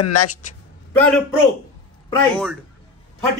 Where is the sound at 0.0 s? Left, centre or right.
Left.